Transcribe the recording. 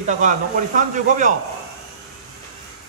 たが残り35秒。